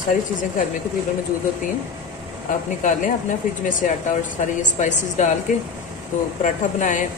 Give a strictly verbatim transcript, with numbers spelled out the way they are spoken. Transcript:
सारी चीज़ें घर में तकरीबन मौजूद होती हैं। आप निकालें अपने फ्रिज में से आटा और सारी ये स्पाइसेस डाल के तो पराठा बनाएं।